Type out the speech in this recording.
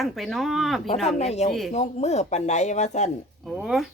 งไปเนาะพี่น้อง บ่ทันได้ FC ยกมือปานใดว่าซั่น โอ้